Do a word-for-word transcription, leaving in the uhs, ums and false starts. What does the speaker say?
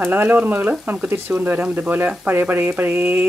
നല്ല നല്ല ഓർമ്മകൾ നമുക്ക് തിരിച്ചു കൊണ്ടുവരാം. ഇതുപോലെ പഴയ പഴയ പഴയ.